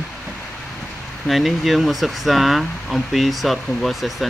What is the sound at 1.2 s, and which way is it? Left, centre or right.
Speech, centre.